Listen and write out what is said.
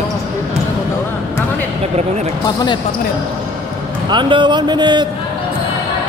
Berapa menit? Berapa menit? 4 menit, 4 menit. Under 1 minute.